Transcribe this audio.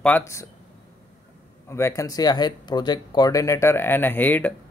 पाच वॅकन्सी आहेत. Project coordinator and head.